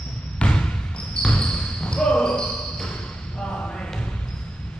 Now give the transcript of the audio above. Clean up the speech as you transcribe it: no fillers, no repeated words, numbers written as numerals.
Oh man.